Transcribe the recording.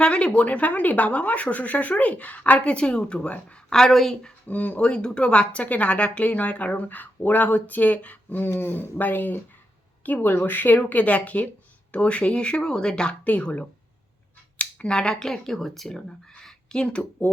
Family, বোনের family, বাবা মা, শ্বশুর শাশুড়ি আর কিছু ইউটিউবার। আর ওই দুটো বাচ্চাকে না ডাকলেই নয়, কারণ ওরা হচ্ছে মানে কি বলবো, শেরুকে দেখে, তো সেই হিসেবে ওদের ডাকতেই হলো, না ডাকলে আর কি হচ্ছিল না। কিন্তু ও।